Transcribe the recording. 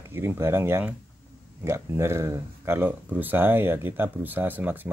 Kirim barang yang nggak bener. Kalau berusaha ya kita berusaha semaksimal.